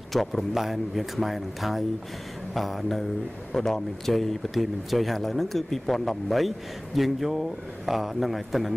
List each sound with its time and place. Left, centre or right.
0.1 s speech: centre